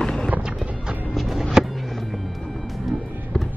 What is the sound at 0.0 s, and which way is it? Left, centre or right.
Music, centre.